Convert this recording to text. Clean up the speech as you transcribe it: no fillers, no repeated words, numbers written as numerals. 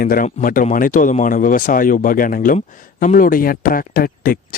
இயந்திரம் மற்றும் அனைத்து விதமான விவசாய உபகரணங்களும் நம்மளுடைய டிராக்டர் டெக்.